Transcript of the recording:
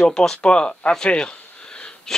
On pense pas à faire.